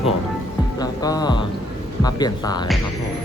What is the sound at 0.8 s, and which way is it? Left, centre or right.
Speech, centre.